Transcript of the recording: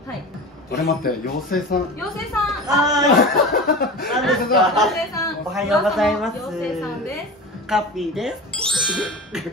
はい。これ待って、妖精さん。妖精さん。はい。妖精さん。おはようございます。妖精さんです。カッピーです。